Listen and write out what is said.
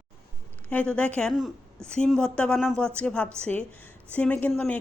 এই তো দেখেন সিম ভর্তা বানাবো আজকে ভাবছি। সিমে কিন্তু আমি।